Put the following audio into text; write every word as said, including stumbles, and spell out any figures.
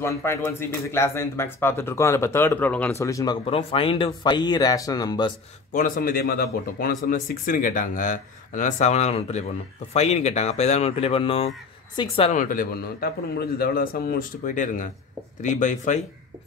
One point one C B S E class ninth maths பார்த்துட்டு இருக்கோம். அதில் இப்போ தேர்ட் ப்ராப்ளம்க்கான சொல்யூஷன் பார்க்க போகிறோம். Find five rational numbers. போன சம் இதே மாதிரி தான் போட்டோம். போன சம்மில் சிக்ஸ்னு கேட்டாங்க, அதனால செவனால் மல்டிப்ளை பண்ணணும். இப்போ ஃபைவ்னு கேட்டாங்க, அப்போ எதால் மல்டிப்ளை பண்ணணும்? சிக்ஸால் மல்டிப்ளை பண்ணணும். டப்புன்னு முடிஞ்சது, அவ்வளோ சம் முடிச்சுட்டு போயிட்டே இருங்க. Three by five.